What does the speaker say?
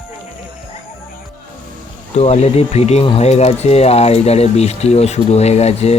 তো already fitting হয়ে গেছে, আর এধারে বৃষ্টিও শুরু হয়ে গেছে।